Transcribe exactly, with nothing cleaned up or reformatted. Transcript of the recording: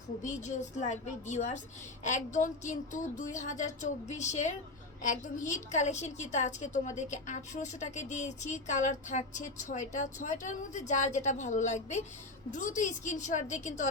খুবই জোস লাগবে ভিউয়ার্স। একদম কিন্তু দুই হাজার চব্বিশের একদম হিট কালেকশন কিন্তু আজকে তোমাদেরকে আঠেরোশো টাকা দিয়েছি। কালার থাকছে ছয়টা, ছয়টার মধ্যে যার যেটা ভালো লাগবে দ্রুত স্ক্রিনশট দিয়ে কিন্তু।